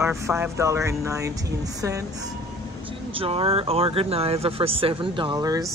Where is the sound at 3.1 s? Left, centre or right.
Centre.